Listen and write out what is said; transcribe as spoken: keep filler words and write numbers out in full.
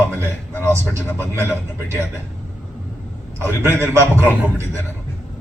ಆಮೇಲೆ ನಾನು ಹಾಸ್ಪಿಟ್ಲಿಂದ ಬಂದ್ಮೇಲೆ ಅವ್ರನ್ನ ಭೇಟಿಯಾದೆ. ಅವರಿಬ್ಬರೇ ನಿರ್ಮಾಪಕರು ಅನ್ಕೊಂಡ್ಬಿಟ್ಟಿದ್ದೆ ನಾನು.